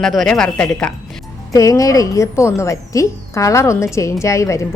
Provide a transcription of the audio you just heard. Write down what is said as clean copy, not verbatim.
വരെ വറുത്തെടുക്കാം. തേങ്ങയുടെ ഈർപ്പം ഒന്ന് വറ്റി കളർ ഒന്ന് ചേഞ്ചായി വരുമ്പോൾ.